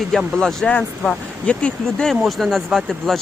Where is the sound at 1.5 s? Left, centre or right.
Left.